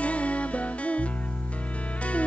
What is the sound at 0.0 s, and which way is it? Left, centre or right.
Music, left.